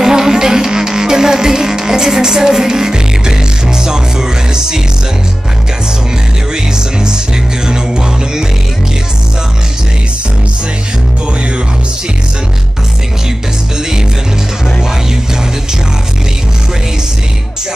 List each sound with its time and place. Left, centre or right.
0.0 s music: centre
6.5 s music: right